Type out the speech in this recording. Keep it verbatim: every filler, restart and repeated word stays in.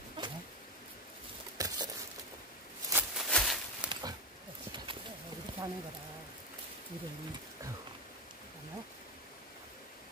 네? 그래, 이렇게 하는 거다. 일은. 잠깐만.